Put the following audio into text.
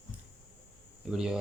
Video.